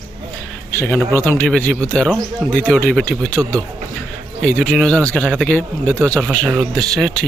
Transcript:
সেখানে প্রথম ট্রিপে টিপু 13, দ্বিতীয় ট্রিপে টিপু 14। এই দুটি নৌযান আজকে ঢাকা থেকে বেতুয়া চরফ্যাশনের উদ্দেশ্যে ঠিক।